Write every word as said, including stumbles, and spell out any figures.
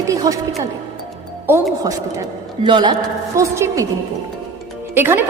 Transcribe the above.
হসপিটালে। ওম হসপিটাল, ললাট, পশ্চিম মেদিনীপুর। এখানে।